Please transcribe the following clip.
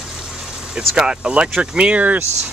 It's got electric mirrors.